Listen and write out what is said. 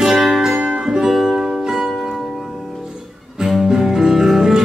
(no speech)